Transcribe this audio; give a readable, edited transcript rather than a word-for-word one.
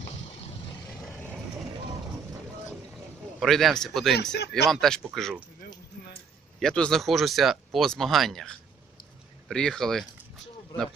Пройдемося, подивимося. Я вам теж покажу. Я тут знаходжуся по змаганнях. Приїхали на